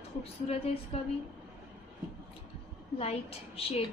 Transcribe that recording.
खूबसूरत है इसका भी, लाइट शेड।